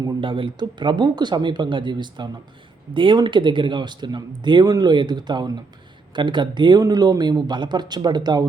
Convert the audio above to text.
గుండా వెళ్తూ ప్రభువుకు సమీపంగా జీవిస్తూ ఉన్నాం, దేవునికి దగ్గరగా వస్తున్నాం, దేవునిలో ఎదుగుతూ ఉన్నాం. కనుక దేవునిలో మేము బలపరచబడతా.